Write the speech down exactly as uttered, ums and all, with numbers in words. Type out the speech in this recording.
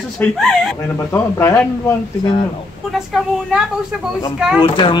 Sa'yo. Okay na ba to? Brian, ano ba ang tingin mo? Punas ka muna, pawis na pawis ka. Kampucha.